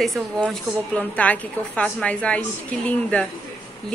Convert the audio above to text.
Sei se eu vou, onde que eu vou plantar, o que que eu faço, mas ai, gente, que linda.